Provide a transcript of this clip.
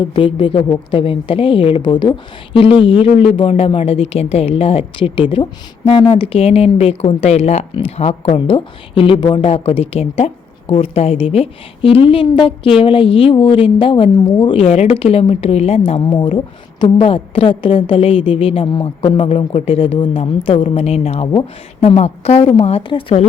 ಬೇಗ ಬೇಗ ಹೋಗ್ತವೆ ಅಂತಲೇ ಹೇಳ್ಬೋದು. ಇಲ್ಲಿ ಈರುಳ್ಳಿ ಬೋಂಡ ಮಾಡೋದಕ್ಕೆ ಅಂತ ಎಲ್ಲ ಹಚ್ಚಿಟ್ಟಿದ್ರು. ನಾನು ಅದಕ್ಕೆ ಏನೇನು ಬೇಕು ಅಂತ ಎಲ್ಲ ಹಾಕ್ಕೊಂಡು ಇಲ್ಲಿ ಬೋಂಡ ಹಾಕೋದಕ್ಕೆ ಅಂತ ಕೂರ್ತಾ ಇದ್ದೀವಿ. ಇಲ್ಲಿಂದ ಕೇವಲ ಈ ಊರಿಂದ ಒಂದು 2 ಕಿಲೋಮೀಟ್ರು ಇಲ್ಲ ನಮ್ಮೂರು. ತುಂಬ ಹತ್ರ ಹತ್ರದಲ್ಲೇ ಇದ್ದೀವಿ. ನಮ್ಮ ಅಕ್ಕನ ಮಗಳನ್ನ ಕೊಟ್ಟಿರೋದು ನಮ್ಮ ತವ್ರ ಮನೆ ನಾವು. ನಮ್ಮ ಅಕ್ಕ ಅವರು ಮಾತ್ರ ಸ್ವಲ್ಪ.